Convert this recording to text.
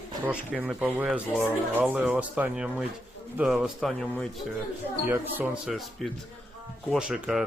Трошки не повезло, але в останню мить, як сонце з-під кошика.